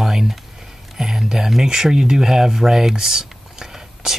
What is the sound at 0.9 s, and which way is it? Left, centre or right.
Speech, centre.